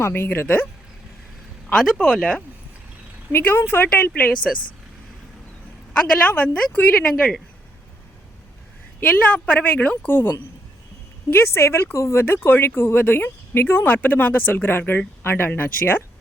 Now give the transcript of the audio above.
அமைகிறது. அதுபோல் மிகவும் ஃபெர்டைல் பிளேசஸ், அங்கெல்லாம் வந்து குயிலினங்கள், எல்லா பறவைகளும் கூவும். இங்கே சேவல் கூவுவது, கோழி கூவுவதையும் மிகவும் அற்புதமாக சொல்கிறார்கள் ஆண்டாள் நாச்சியார்.